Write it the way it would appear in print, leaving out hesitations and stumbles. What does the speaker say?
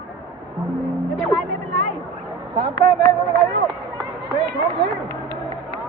ไม่เป็นไรไม่เป็นไร 3 แต้มเองไม่เป็นไรลูกเตะสองที